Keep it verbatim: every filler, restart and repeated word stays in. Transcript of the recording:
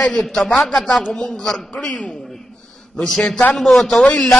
دې تباه که، تا خو مونږ غرق کړي یو. نو شیطان به ورته وایي.